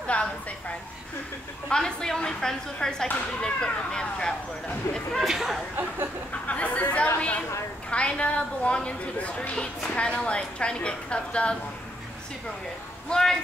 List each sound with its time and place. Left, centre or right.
0.0 s a sound: left
1.7 s a woman's voice: centre
4.9 s speech: left
5.2 s speech: centre
6.4 s a woman's voice: left
13.1 s a woman's voice: centre